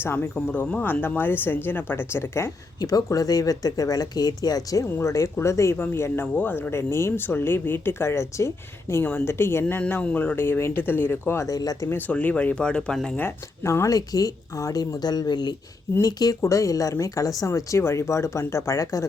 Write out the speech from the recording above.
சாமி கும்பிடுவோமோ அந்த மாதிரி செஞ்சு நான் படைச்சிருக்கேன். இப்போ குலதெய்வத்துக்கு விளக்கு ஏற்றியாச்சு. உங்களுடைய குலதெய்வம் என்னவோ அதனுடைய நேம் சொல்லி வீட்டுக்கு அழைச்சி நீங்கள் வந்துட்டு என்னென்ன உங்களுடைய வேண்டுதல் இருக்கோ அதை எல்லாத்தையுமே சொல்லி வழிபாடு பண்ணுங்கள். நாளைக்கு ஆடி முதல் வெள்ளி. இன்றைக்கே கூட எல்லாருமே கலசம் வச்சு வழிபாடு பண்ணுற பழக்கம்.